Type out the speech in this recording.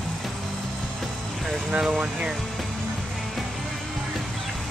There's another one here.